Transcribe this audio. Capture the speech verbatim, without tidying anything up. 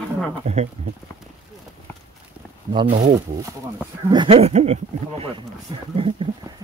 何のホープ？わかんないです。タバコやと思います。